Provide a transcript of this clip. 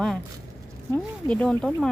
อ่ะ เดี๋ยวโดนต้นไม้